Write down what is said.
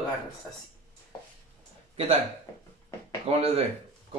Agarras así. ¿Qué tal? ¿Cómo les ve?